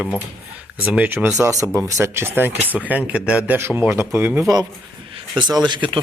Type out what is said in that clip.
З миючими засобами, все чистеньке, сухеньке, де що можна, повимивав. Залишки то.